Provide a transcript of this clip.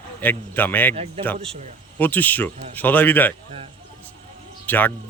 একদম একদম। 2500 টাকা। 2500। হ্যাঁ। সদা বিদায়। হ্যাঁ। যাক।